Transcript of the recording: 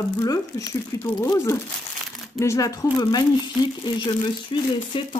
Bleue, je suis plutôt rose, mais je la trouve magnifique et je me suis laissée